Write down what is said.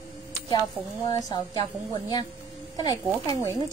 Chào Phụng Sầu, chào Phụng Quỳnh nha. Cái này của Khang Nguyễn.